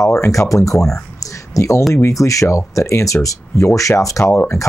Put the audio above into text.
Collar and Coupling Corner, the only weekly show that answers your shaft collar and